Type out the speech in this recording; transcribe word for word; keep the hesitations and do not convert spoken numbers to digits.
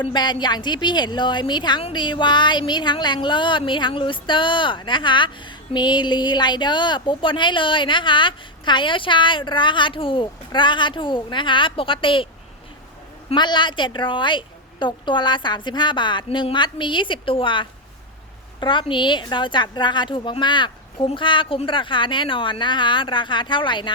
แบรนด์อย่างที่พี่เห็นเลย มีทั้ง รี วาย มีทั้ง Wrangler มีทั้ง Rooster นะคะ มี Lee Rider ปุ๊บปนให้เลยนะคะ ขายเอาชายราคาถูก ราคาถูกนะคะ ปกติ มัดละ เจ็ดร้อย ตกตัวละ สามสิบห้า บาท หนึ่ง มัดมี ยี่สิบ ตัว รอบนี้เราจัดราคาถูกมากๆ คุ้มค่าคุ้มราคาแน่นอนนะคะ ราคาเท่าไหร่นะ